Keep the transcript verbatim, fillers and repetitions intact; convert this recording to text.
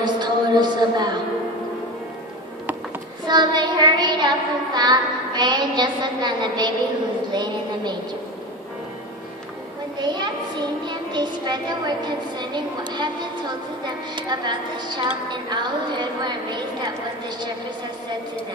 Has told us about. So they hurried up and found Mary and Joseph and the baby who was laid in the manger. When they had seen him, they spread the word concerning what had been told to them about this child, and all who heard were amazed at what the shepherds had said to them.